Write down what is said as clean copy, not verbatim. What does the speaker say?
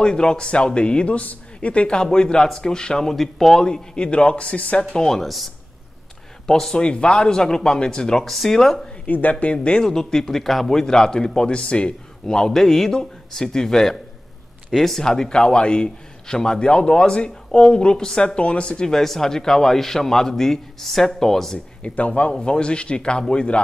Polihidroxialdeídos e tem carboidratos que eu chamo de polihidroxicetonas. Possuem vários agrupamentos hidroxila e dependendo do tipo de carboidrato, ele pode ser um aldeído, se tiver esse radical aí chamado de aldose, ou um grupo cetona, se tiver esse radical aí chamado de cetose. Então vão existir carboidratos.